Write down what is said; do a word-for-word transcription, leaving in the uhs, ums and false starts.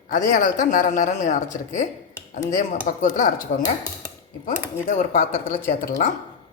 அதே அளவு தான் நர நரன்னு அரைச்சிருக்கு. அந்த பக்குவத்தில் அரைச்சிக்கோங்க. இப்போ இதை ஒரு பாத்திரத்தில் சேர்த்துடலாம்.